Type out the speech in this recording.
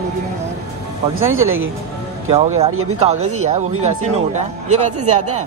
पाकिस्तानी चलेगी? क्या हो गया यार, ये भी कागज़ ही है, वो भी वैसे ही नोट है, ये वैसे ज़्यादा है।